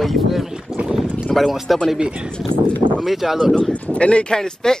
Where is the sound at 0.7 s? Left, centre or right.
Right.